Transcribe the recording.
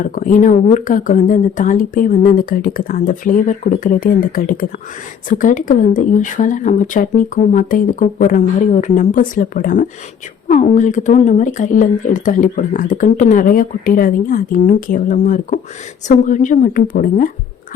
இருக்கும். ஏன்னா ஊறுகாய்க்கு வந்து அந்த தாளிப்பே வந்து அந்த கடுகு தான், அந்த ஃப்ளேவர் கொடுக்குறதே அந்த கடுகு தான். ஸோ கடுகு வந்து யூஸ்வலாக நம்ம சட்னிக்கும் மற்ற இதுக்கும் போடுற மாதிரி ஒரு நம்பர்ஸில் போடாமல் சும்மா உங்களுக்கு தோணுற மாதிரி கையிலேருந்து எடுத்து அள்ளி போடுங்க. அதுக்குன்ட்டு நிறையா கொட்டிடாதீங்க, அது இன்னும் கேவலமாக இருக்கும். ஸோ கொஞ்சம் மட்டும் போடுங்க.